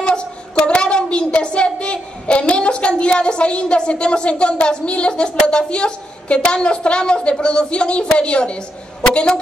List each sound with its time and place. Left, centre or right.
0.7 s a woman's voice: left